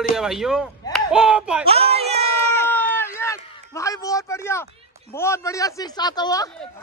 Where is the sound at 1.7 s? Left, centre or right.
Centre.